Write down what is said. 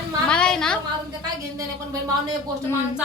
मला आहे ना. मारून ते काय घेणं देणं, पण बहीण भावने एक गोष्ट माणूस.